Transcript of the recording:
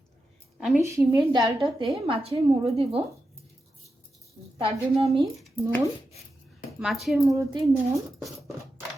আমি শিমের ডালটাতে মাছের মুড়ো দেব, তার জন্য আমি নুন, মাছের মুড়োতে নুন।